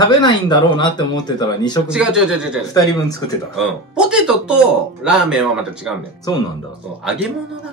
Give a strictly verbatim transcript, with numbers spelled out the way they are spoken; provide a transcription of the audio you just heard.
食べないんだろうなって思ってたらに食。違う違う違う違う違う。ふたりぶん作ってた。うん。ポテトとラーメンはまた違うんだよ。そうなんだ。そう、揚げ物だ。